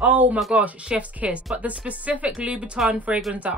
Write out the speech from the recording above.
Oh my gosh, chef's kiss. But the specific Louboutin fragrance that